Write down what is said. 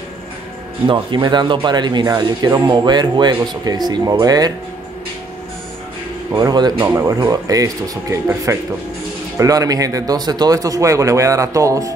No, aquí me está dando para eliminar. Yo quiero mover juegos. Ok, sí, mover. Mover juegos. No, mover juegos. Estos, ok, perfecto. Perdone, mi gente. Entonces, todos estos juegos les voy a dar a todos.